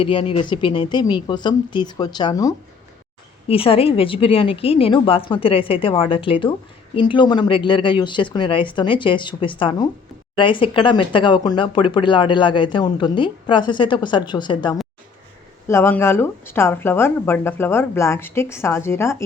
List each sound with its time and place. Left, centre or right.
0.0 s speech: left